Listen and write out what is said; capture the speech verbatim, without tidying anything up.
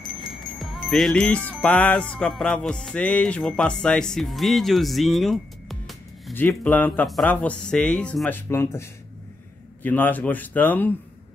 Feliz Páscoa para vocês. Vou passar esse videozinho de planta para vocês, umas plantas que nós gostamos.